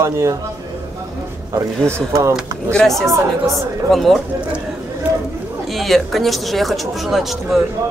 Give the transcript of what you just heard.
Аргентинским фанам. Gracias, amigos. One more. И, конечно же, я хочу пожелать, чтобы